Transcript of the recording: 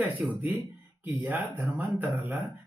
अशी होती की या धर्मांतराला.